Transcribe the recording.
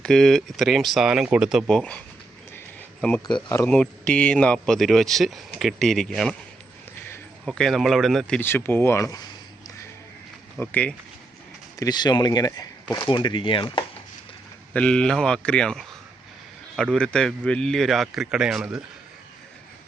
ഇത്രയും സാധനം കൊടുത്തപ്പോൾ നമുക്ക് 640 രൂപ വെച്ച് കിട്ടിയിരിക്കുകയാണ്. ഓക്കെ, നമ്മളവിടെ നിന്ന് തിരിച്ച് പോവുകയാണ്. ഓക്കെ, തിരിച്ച് നമ്മളിങ്ങനെ പൊക്കോണ്ടിരിക്കുകയാണ്. ഇതെല്ലാം ആക്രിയാണ്. അടൂരത്തെ വലിയൊരു ആക്രിക്കടയാണിത്.